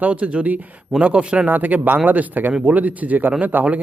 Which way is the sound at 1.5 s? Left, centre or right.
Right.